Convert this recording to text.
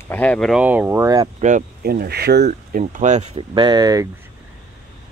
I have it all wrapped up in a shirt in plastic bags.